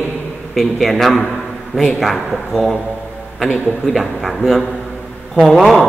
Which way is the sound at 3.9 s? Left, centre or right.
Centre.